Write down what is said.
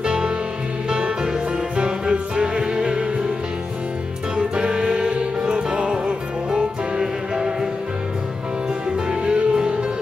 The prisoner from his chains, to make the powerful king, to rebuild.